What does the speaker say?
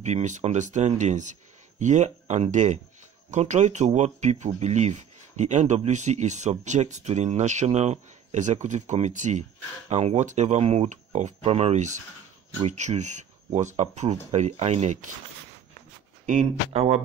Be misunderstandings here and there. Contrary to what people believe, the NWC is subject to the National Executive Committee and whatever mode of primaries we choose was approved by the INEC. In our.